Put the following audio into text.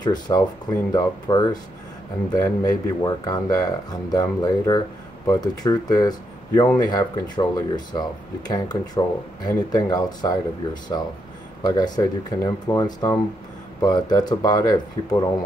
Yourself cleaned up first and then maybe work on that on them later. But the truth is, you only have control of yourself. You can't control anything outside of yourself. Like I said, you can influence them, but that's about it. If people don't